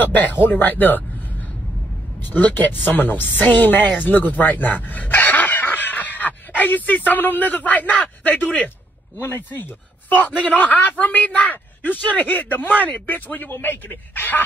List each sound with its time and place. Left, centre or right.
0.0 s speech: left
2.3 s a woman's voice: left
9.2 s speech: left